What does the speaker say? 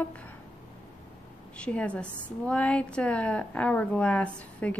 She has a slight hourglass figure.